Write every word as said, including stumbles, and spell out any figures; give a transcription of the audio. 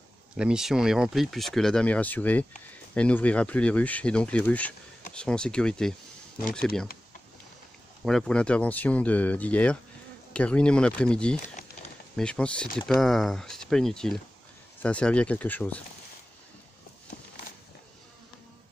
La mission est remplie puisque la dame est rassurée, elle n'ouvrira plus les ruches et donc les ruches seront en sécurité. Donc c'est bien. Voilà pour l'intervention d'hier, qui a ruiné mon après-midi, mais je pense que c'était pas, c'était pas inutile. Ça a servi à quelque chose.